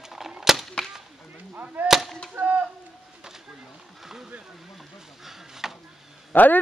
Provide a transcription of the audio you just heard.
Allez.